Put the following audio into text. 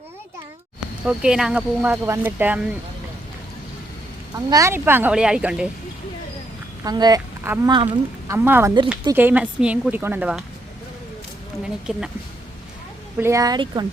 Okay, நாங்கள் பூங்காவுக்கு வந்துட்டோம். அங்கே தான் நிற்பாங்க விளையாடிக்கொண்டு. அங்கே அம்மா வந்து ரித்திகை மஸ்மியையும் கூட்டிக் கொண்டு வந்தவா. அங்கே நிற்கிறேன் விளையாடிக்கொண்டு.